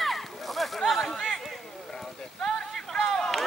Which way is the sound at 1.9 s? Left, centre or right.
Centre.